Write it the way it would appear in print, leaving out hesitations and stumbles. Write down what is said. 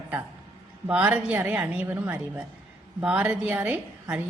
பாரதியாரை அனைவரும் அறிவர். பாரதியாரை.